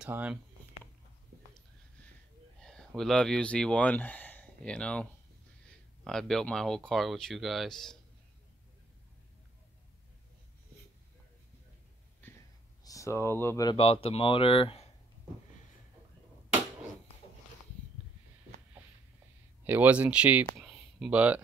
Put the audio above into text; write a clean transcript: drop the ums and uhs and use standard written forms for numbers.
Time. We love you, Z1. You know, I built my whole car with you guys. So a little bit about the motor. It wasn't cheap, but